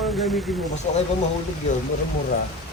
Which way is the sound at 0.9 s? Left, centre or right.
Left.